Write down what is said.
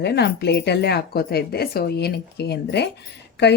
ನಾನು ಪ್ಲೇಟಲ್ಲೇ ಹಾಕ್ಕೋತಾ ಇದ್ದೆ. ಸೊ ಏನಕ್ಕೆ ಅಂದರೆ ಕೈ.